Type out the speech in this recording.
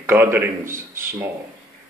Gatherings small.